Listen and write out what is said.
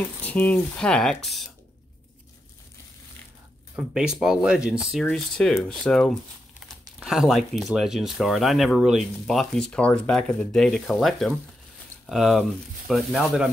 19 packs of Baseball Legends Series 2. So I like these Legends cards. I never really bought these cards back in the day to collect them. But now that I'm